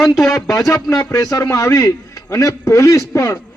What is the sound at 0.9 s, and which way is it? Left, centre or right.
Speech, left.